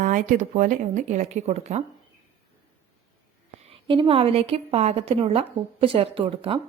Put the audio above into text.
നന്നായിട്ട് ഇതുപോലെ ഒന്ന് ഇളക്കി കൊടുക്കാം. ഇനി മാവിലേക്ക് പാകത്തിനുള്ള ഉപ്പ് ചേർത്ത് കൊടുക്കാം.